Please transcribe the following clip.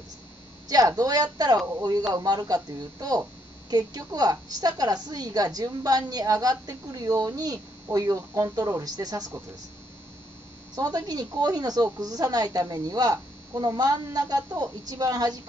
です。じゃあどうやったらお湯が埋まるかというと、結局は下から水位が順番に上がってくるようにお湯をコントロールして刺すことです。その時にコーヒーの層を崩さないためには、この真ん中と一番端っ